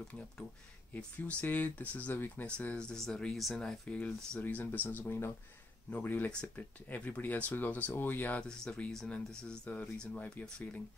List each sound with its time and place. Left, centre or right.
0.9 s speech: left; by 9.2 s centre
9.7 s speech: centre